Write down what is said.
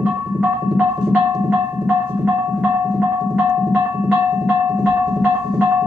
(no speech)